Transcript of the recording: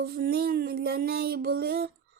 Головним для неї були.